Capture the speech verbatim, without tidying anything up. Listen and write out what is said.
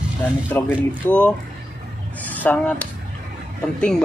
Dan nitrogen itu sangat penting.